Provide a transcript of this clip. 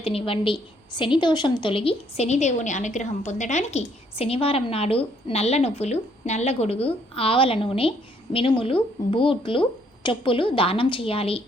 నివ్వండి. శని దోషం తొలగి శనిదేవుని అనుగ్రహం పొందడానికి శనివారం నాడు నల్ల నువ్వులు, నల్ల గొడుగు, ఆవల నూనె, మినుములు, బూట్లు, చెప్పులు దానం చేయాలి.